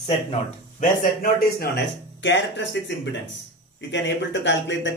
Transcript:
Z naught, where Z naught is known as characteristics impedance. You can able to calculate the